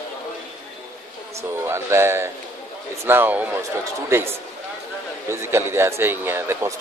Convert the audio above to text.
So, and it's now almost 22 days. Basically, they are saying the